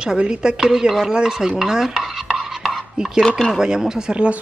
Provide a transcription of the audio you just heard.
Chabelita quiero llevarla a desayunar y quiero que nos vayamos a hacer las